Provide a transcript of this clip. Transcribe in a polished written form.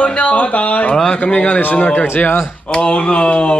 拜拜。好啦，咁依家你選下腳趾啊。 Oh no！